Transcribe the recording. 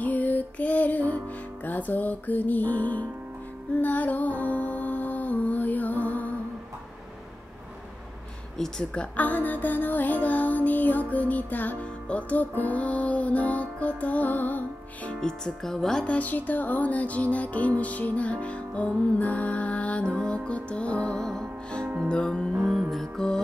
ゆける家族になろうよ。いつかあなたの笑顔によく似た男の子と、いつか私と同じ泣き虫な女の子と、どんな